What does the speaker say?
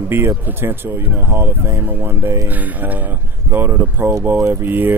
Be a potential, Hall of Famer one day and go to the Pro Bowl every year.